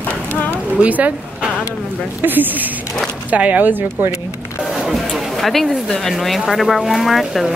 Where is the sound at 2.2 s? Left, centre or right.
Right.